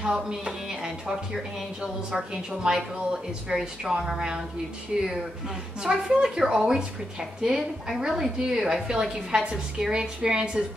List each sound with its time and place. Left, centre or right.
0.0 s a woman's voice: centre
8.5 s a woman's voice: centre